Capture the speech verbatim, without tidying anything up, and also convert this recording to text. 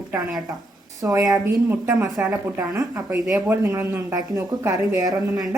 പുട്ടാണ് കേട്ടോ. സോയാബീൻ മുട്ട മസാല പുട്ടാണ്. അപ്പോൾ ഇതേപോലെ നിങ്ങളൊന്ന് ഉണ്ടാക്കി നോക്കൂ. കറി വേറൊന്നും വേണ്ട.